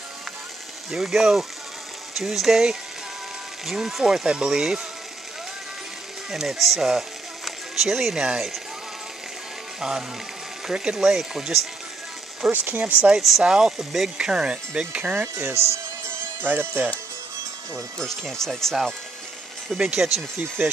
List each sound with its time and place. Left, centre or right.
0.8 s speech: centre
6.3 s speech: centre
6.9 s a sound: centre
9.8 s speech: centre
12.4 s speech: right
13.4 s speech: centre
15.3 s speech: right
16.3 s speech: right
17.9 s speech: centre
19.7 s speech: centre
20.2 s speech: right